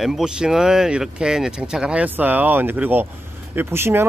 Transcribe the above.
엠보싱을 이렇게 이제 장착을 하였어요. 이제 그리고 보시면은.